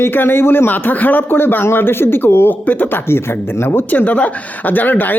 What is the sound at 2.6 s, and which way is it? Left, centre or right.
Speech, left.